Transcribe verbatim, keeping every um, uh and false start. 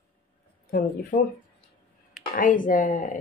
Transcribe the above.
هنضيفه. عايزه.